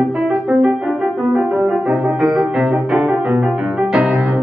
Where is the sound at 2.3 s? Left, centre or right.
Centre.